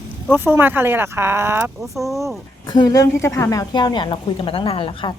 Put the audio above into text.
อูฟูมาทะเลเหรอครับอูฟู คือเรื่องที่จะพาแมวเที่ยวเนี่ยเราคุยกันมาตั้งนานแล้วค่ะ